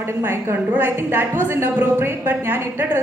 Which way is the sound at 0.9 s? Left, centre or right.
Right.